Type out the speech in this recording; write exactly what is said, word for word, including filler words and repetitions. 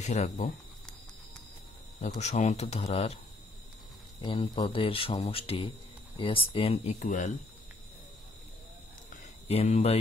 লিখে রাখবো। দেখো, সমান্তর ধারার এন পদের সমষ্টি S N equal N by.